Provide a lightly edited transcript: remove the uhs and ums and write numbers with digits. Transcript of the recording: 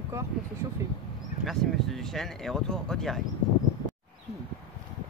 Corps pour se chauffer. Merci Monsieur Duchesne et retour au direct.